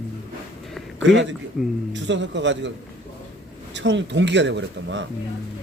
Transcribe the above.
그래가지고 주석 섞어가지고 청동기가 돼버렸더만.